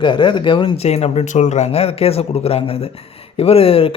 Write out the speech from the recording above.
அது covering chain அப்படின்னு சொல்கிறாங்க. அது கேஸை கொடுக்குறாங்க. அது இவர்.